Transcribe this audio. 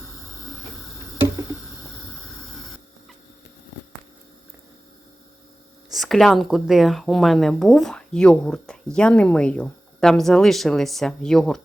Склянку, де у мене був йогурт, я не мию. Там залишилися йогурт.